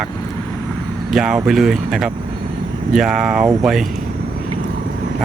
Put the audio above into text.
ยาวไปเลยนะครับ ยาวไป